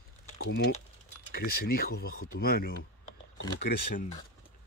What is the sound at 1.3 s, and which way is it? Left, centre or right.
Speech, left.